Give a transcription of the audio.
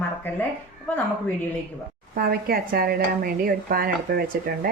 മറക്കല്ലേ. അപ്പോൾ നമുക്ക് വീഡിയോയിലേക്ക് പോകാം. പാവയ്ക്ക അച്ചാറിടാൻ വേണ്ടി ഒരു പാൻ അടുപ്പ് വെച്ചിട്ടുണ്ട്.